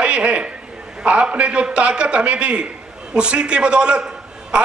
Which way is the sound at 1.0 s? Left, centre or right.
Right.